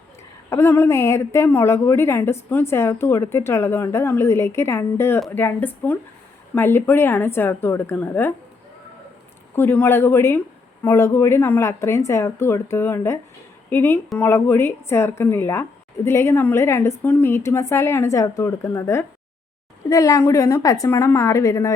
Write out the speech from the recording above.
അപ്പോൾ നമ്മൾ നേരത്തെ മുളക് പൊടി 2 സ്പൂൺ ചേർത്ത് കൊടുത്തിട്ടുള്ളത് കൊണ്ട് നമ്മളിതിലേക്ക് രണ്ട് സ്പൂൺ മല്ലിപ്പൊടിയാണ് ചേർത്ത് കൊടുക്കുന്നത്. കുരുമുളക് പൊടിയും മുളക് പൊടിയും നമ്മൾ അത്രയും ചേർത്ത് കൊടുത്തതുകൊണ്ട് ഇനി മുളക് പൊടി ചേർക്കുന്നില്ല. ഇതിലേക്ക് നമ്മൾ 2 സ്പൂൺ മീറ്റ് മസാലയാണ് ചേർത്ത് കൊടുക്കുന്നത്. ഇതെല്ലാം കൂടി ഒന്ന് പച്ചമണം മാറി വരുന്ന